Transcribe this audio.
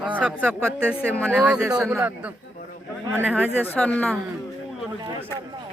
চকচক করতেছে, মনে হয় যে স্বর্ণ, মনে হয় যে স্বর্ণ।